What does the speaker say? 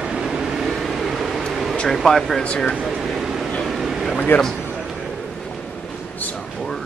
Trey Piper is here. Come and get him. Soundboard.